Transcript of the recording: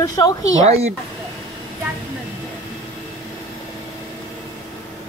Show here. Why you Jasmine.